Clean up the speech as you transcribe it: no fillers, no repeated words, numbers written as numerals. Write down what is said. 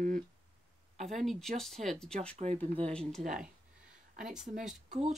I've only just heard the Josh Groban version today, and it's the most gorgeous.